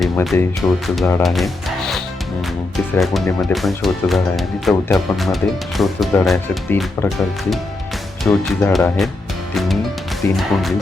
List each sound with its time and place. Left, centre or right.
0.0 s speech: centre
1.2 s music: centre
3.0 s speech: centre
10.2 s speech: centre